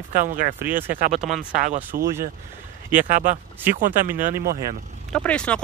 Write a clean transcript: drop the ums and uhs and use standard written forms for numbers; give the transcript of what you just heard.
Ficar em um lugar fresco e acaba tomando essa água suja e acaba se contaminando e morrendo. Então, para isso não